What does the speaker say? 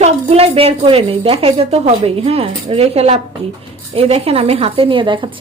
সবগুলাই বের করে নেই, দেখাইতে তো হবেই, হ্যাঁ, রেখে লাভ কি। এই দেখেন আমি হাতে নিয়ে দেখাচ্ছি।